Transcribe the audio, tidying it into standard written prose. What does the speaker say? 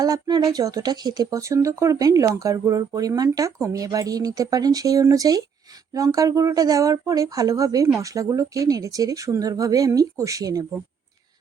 আপনারা যতটা খেতে পছন্দ করবেন লঙ্কার গুঁড়োর পরিমাণটা কমিয়ে বাড়িয়ে নিতে পারেন সেই অনুযায়ী। লঙ্কার গুঁড়োটা দেওয়ার পরে ভালোভাবে মশলাগুলোকে নেড়েচেড়ে সুন্দরভাবে আমি কষিয়ে নেব।